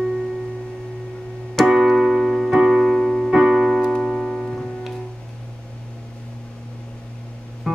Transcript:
(no speech)